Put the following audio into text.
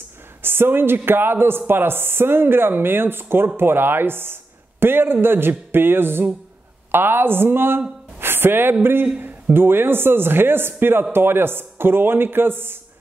São indicadas para sangramentos corporais, perda de peso, asma, febre, doenças respiratórias crônicas,